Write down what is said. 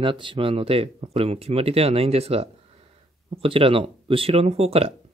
なってしまうので、これも決まりではないんですが、こちらの後ろの方から。